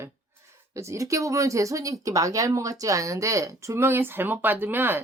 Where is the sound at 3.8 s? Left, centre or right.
Right.